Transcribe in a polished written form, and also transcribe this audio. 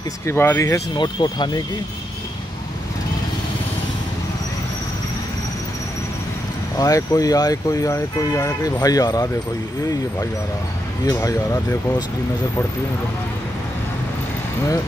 किसकी बारी है इस नोट को उठाने की? आए कोई, आए कोई, आए कोई, आए कोई। भाई आ रहा, देखो ये भाई आ रहा, ये भाई आ रहा, देखो उसकी नज़र पड़ती है मुझे। मैं।